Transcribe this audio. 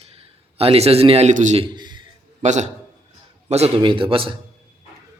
आली सजनी, आली तुझी. बसा बसा तुम्ही इथं बसा.